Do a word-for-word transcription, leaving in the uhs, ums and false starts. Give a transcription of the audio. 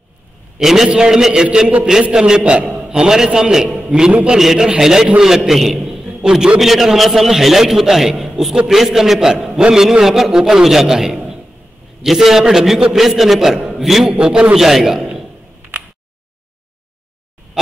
M S word में F ten को press करने पर हमारे सामने मेनू पर लेटर हाईलाइट होने लगते हैं और जो भी लेटर हमारे सामने हाईलाइट होता है उसको प्रेस करने पर वह मेनू यहाँ पर ओपन हो जाता है। जैसे यहाँ पर डब्ल्यू को प्रेस करने पर व्यू ओपन हो जाएगा।